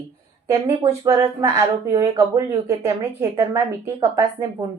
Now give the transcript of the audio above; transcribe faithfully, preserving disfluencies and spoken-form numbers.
તેમની પૂછપરછમાં આરોપીઓએ કબૂલ્યું કે તેમણે ખેતરમાં બીટી કપાસને ભૂંડ.